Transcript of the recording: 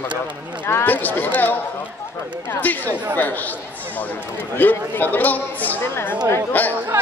Dennis Begnel, Tycho Verst, Joep van der Brand. En